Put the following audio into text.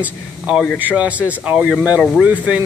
all your trusses, all your metal roofing.